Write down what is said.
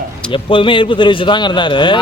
எப்போதுமே எதிர்ப்பு தெரிவிச்சு தாங்க இருந்தார்.